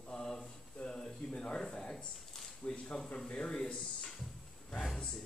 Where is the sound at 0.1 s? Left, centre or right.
Centre.